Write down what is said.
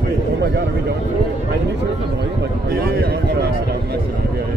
Wait, oh my god, are we going for it? I need to turn up the volume. Like, yeah, I'm messing up. Yeah.